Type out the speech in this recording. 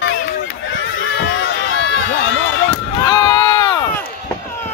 No, no, no!